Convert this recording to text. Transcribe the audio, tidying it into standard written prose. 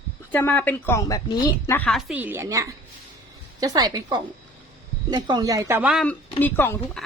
จะมาเป็นกล่องแบบนี้นะคะสี่เหรียญเนี่ย จะใส่เป็นกล่อง ในกล่องใหญ่แต่ว่ามีกล่องทุก